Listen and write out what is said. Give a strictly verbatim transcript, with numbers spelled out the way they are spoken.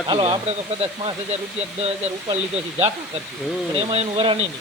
હાલો, આપણે તો કદાચ પાંચ હજાર રૂપિયા, દસ હજાર ઉપાડ લીધો છે, જાતો કરશું, પણ એમાં એનું વરા નહીં.